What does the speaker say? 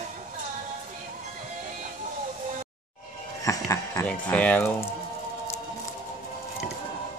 Vàng khè luôn.